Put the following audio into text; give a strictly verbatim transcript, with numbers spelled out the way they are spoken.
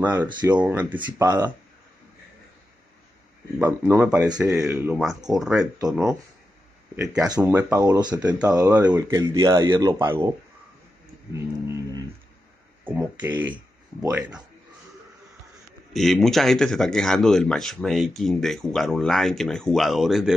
Una versión anticipada. No me parece lo más correcto, ¿no? El que hace un mes pagó los setenta dólares o el que el día de ayer lo pagó. Mm, como que, bueno. Y mucha gente se está quejando del matchmaking, de jugar online, que no hay jugadores. De